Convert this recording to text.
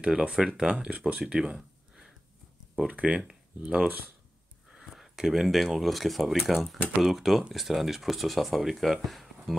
De la oferta es positiva, porque los que venden o los que fabrican el producto estarán dispuestos a fabricar.